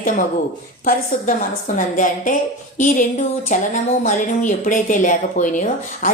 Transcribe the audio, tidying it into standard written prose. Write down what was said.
మగు పరిశుద్ధ మనస్సునందే. అంటే ఈ రెండు చలనము మలినము ఎప్పుడైతే లేకపోయినాయో.